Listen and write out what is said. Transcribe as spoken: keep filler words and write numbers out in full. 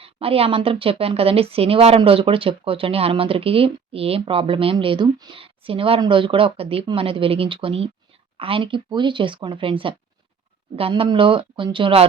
మరి ఆ మంత్రం చెప్పాను కదండి, శనివారం రోజు కూడా చెప్పుకోవచ్చండి హనుమంతుడికి, ఏం ప్రాబ్లం ఏం లేదు. శనివారం రోజు కూడా ఒక దీపం అనేది వెలిగించుకొని ఆయనకి పూజ చేసుకోండి ఫ్రెండ్స్. గంధంలో కొంచెం.